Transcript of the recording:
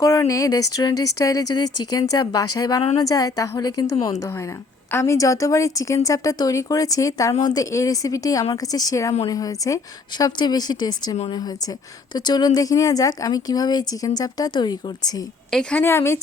উপকরণে রেস্টুরেন্ট স্টাইলে যদি চিকেন চাপ বাসায় বানানো যায় তাহলে কিন্তু মন্দ হয় না। আমি যতবারই চিকেন চাপটা তৈরি করেছি তার মধ্যে এই রেসিপিটি আমার কাছে সেরা মনে হয়েছে, সবচেয়ে বেশি টেস্টের মনে হয়েছে। তো চলুন দেখে নেওয়া যাক আমি কিভাবে এই চিকেন চাপটা তৈরি করছি। এখানে আমি